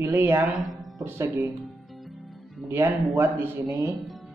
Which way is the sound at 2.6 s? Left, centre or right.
Right.